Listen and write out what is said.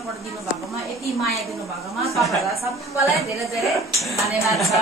दिनुभएकोमा, यति माया दिनुभएकोमा तपाईँहरूलाई सबैलाई धेरै धेरै धन्यवाद छ।